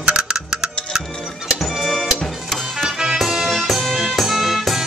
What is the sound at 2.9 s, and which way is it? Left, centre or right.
Music, centre.